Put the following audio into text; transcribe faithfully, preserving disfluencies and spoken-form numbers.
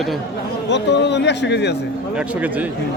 এটা? কত ওজন? একশো কেজি আছে। একশো কেজি।